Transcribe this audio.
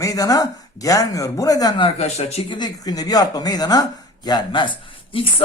Meydana gelmiyor. Bu nedenle arkadaşlar çekirdek yükünde bir artma meydana gelmez. X.